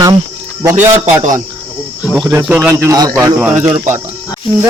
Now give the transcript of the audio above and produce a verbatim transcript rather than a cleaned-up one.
নাম? বখরিয়ার part one. Uttar Kanchanpur part one. Part one.